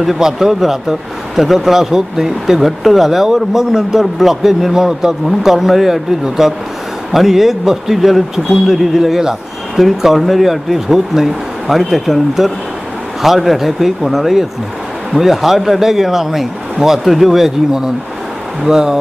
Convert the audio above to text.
ते पातळच राहतं, त्याचा त्रास होत नाही. ते घट्ट झाल्यावर मग नंतर ब्लॉकेज निर्माण होतात, म्हणून कॉर्नरी आर्टरीज होतात. आणि एक बस्ती जर चुकून जरी दिला गेला तरी कॉर्नरी आर्टरीज होत नाही आणि त्याच्यानंतर हार्ट अटॅकही कोणाला येत नाही. म्हणजे हार्ट अटॅक येणार नाही वातज व्याधी म्हणून.